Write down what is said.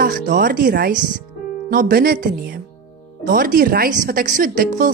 Daardie reis na binne te neem. Daardie reis wat ek so dikwels